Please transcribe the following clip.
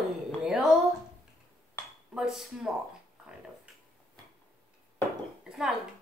Little, but small, kind of. It's not.